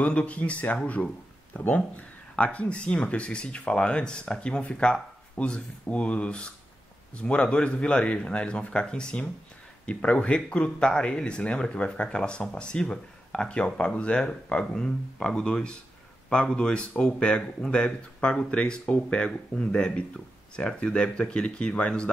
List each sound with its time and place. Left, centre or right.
0.0 s speech: centre